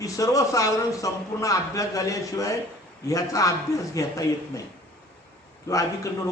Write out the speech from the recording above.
की सर्वसाधारण संपूर्ण अभ्यास झाल्याशिवाय ह्याचा अभ्यास घेता येत नाही किंवा अधिकरण.